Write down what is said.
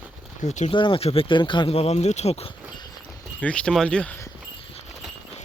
Götürdüler ama köpeklerin karnı babam diyor tok. Büyük ihtimal diyor.